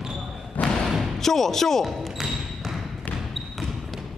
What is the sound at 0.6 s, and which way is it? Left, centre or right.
Thump, left.